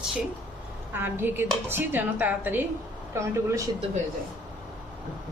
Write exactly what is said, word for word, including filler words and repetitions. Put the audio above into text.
আর ঢেকে দিচ্ছি যেন তাড়াতাড়ি টমেটোগুলো সিদ্ধ হয়ে যায়।